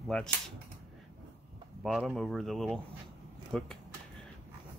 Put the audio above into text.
Latched bottom over the little hook.